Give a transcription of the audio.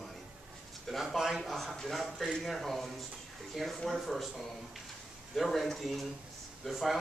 Money. They're not buying, they're not upgrading their homes. They can't afford a first home. They're renting. They're finally.